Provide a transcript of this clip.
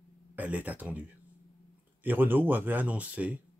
Elle est attendue. Et Renault avait annoncé